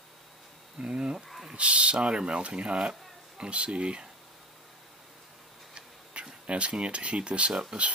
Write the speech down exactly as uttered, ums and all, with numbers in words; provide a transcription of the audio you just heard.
Well, it's solder melting hot. We'll see. Asking it to heat this up this